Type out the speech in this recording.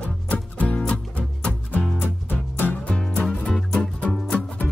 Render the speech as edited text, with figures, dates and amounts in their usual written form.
(no speech)